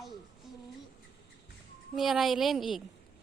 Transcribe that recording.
ทีนี้ มีอะไรเล่นอีก